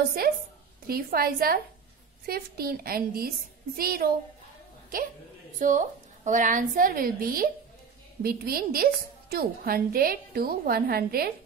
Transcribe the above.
Process 3 5 are 15 and this 0. Okay, so our answer will be between this 200 to 100.